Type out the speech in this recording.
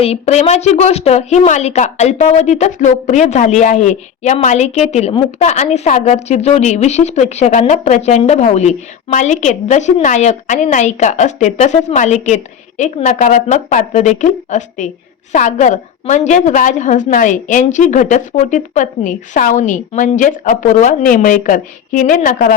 प्रेमाची गोष्ट ही मालिका अल्पावधीतच लोकप्रिय झाली आहे. या मालिकेतील मुक्ता आणि सागरची जोडी विशेष प्रेक्षकांना प्रचंड भावली. मालिकेत जशी नायक आणि नायिका असते, तसेच मालिकेत एक नकारात्मक पात्र देखील असते. सागर म्हणजेच राज हसनाळे यांची घटस्फोटित पत्नी सावनी म्हणजेच अपूर्वा नेमळेकर हिने नकारात्मक.